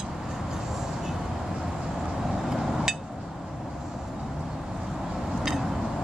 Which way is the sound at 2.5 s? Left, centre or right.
Centre.